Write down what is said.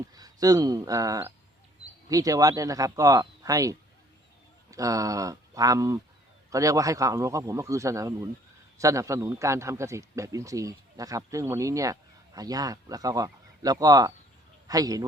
ซึ่ง พี่ชัยวัฒน์เนี่ยนะครับก็ให้ ความเขาเรียกว่าให้ความอนุเคราะห์ผมก็คือสนับสนุนการทำเกษตรแบบอินทรีย์นะครับ ซึ่งวันนี้เนี่ยหายากแล้วก็ให้เห็น